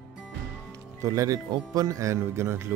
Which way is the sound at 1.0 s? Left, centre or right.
Right.